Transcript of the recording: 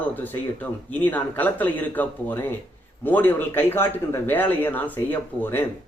ஒருத்தர் செய்யட்டும், இனி நான் களத்துல இருக்க போறேன், மோடி அவர்கள் கைகாட்டுகின்ற வேலையை நான் செய்ய போறேன்.